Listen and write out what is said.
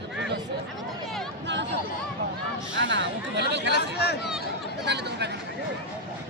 না না, ওকে ভলিবল খেলাছে। তাহলে তোমরা।